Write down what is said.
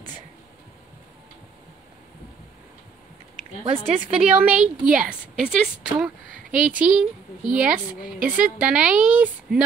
Was this video made? Yes. Is this 18? Yes. Is it the 90s? No.